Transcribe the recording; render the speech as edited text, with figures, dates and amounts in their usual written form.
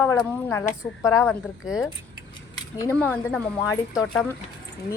வளமும் நல்லா சூப்பராக வந்திருக்கு. இனிமே வந்து நம்ம மாடி தோட்டம்.